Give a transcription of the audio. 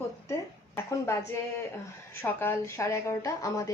করতে। এখন বাজে সকাল 11:30। আমাদের।